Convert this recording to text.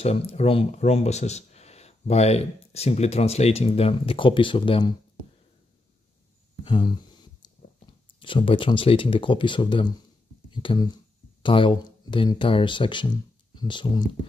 rhombuses by simply translating the copies of them. So by translating the copies of them, you can tile the entire section and so on.